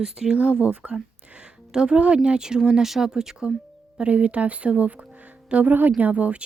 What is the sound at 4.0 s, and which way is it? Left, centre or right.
A woman's voice, right.